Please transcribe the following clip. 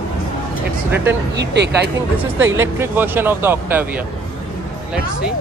It's written E-Tech. I think this is the electric version of the Octavia. Let's see.